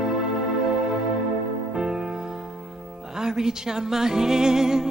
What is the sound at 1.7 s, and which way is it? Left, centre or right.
Music, centre.